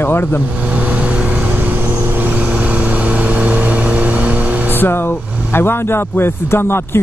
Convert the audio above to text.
I ordered them. So I wound up with Dunlop